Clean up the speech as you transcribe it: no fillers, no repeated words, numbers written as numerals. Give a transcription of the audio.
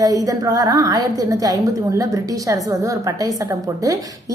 இதன் பிரகாரம் 1853 பிரிட்டிஷ் அரசு வந்து ஒரு பட்டய சட்டம் போட்டு